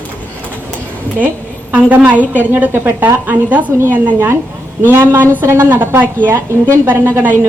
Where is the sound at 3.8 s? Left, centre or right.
Right.